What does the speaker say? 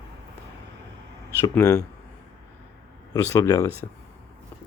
Щоб не розслаблялися.